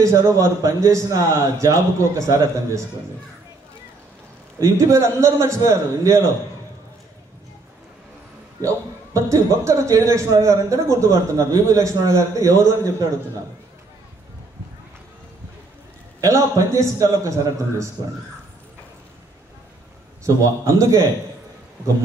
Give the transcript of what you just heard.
చేశారో వారు పనిచేసిన జాబ్కు ఒకసారి అర్థం చేసుకోండి. ఇంటి పేరు అందరూ మర్చిపోయారు ఇండియాలో. ప్రతి ఒక్కరు జేడి లక్ష్మణ్ గారు అంటేనే గుర్తుపడుతున్నారు. వివి లక్ష్మణ్ గారు అంటే ఎవరు అని చెప్పి అడుగుతున్నారు. ఎలా పనిచేసింటారో ఒకసారి అర్థం చేసుకోండి. సో అందుకే ఒక